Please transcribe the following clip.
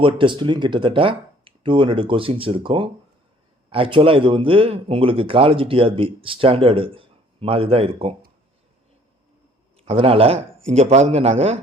ஒவ்வொரு டெஸ்ட்லேயும் கிட்டத்தட்ட 200 கொஸ்டின்ஸ் இருக்கும். ஆக்சுவலாக இது வந்து உங்களுக்கு college TRP standard மாதிரி தான் இருக்கும். அதனால் இங்கே பாருங்கள், நாங்கள்